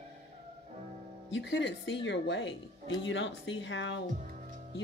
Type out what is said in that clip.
You couldn't see your way, and you don't see how, you